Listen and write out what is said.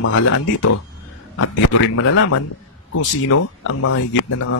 Pamahalaan dito. At dito rin malalaman kung sino ang mga higit na.